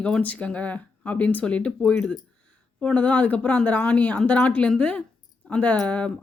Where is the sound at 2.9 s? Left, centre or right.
Left.